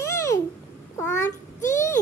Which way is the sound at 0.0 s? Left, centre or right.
Centre.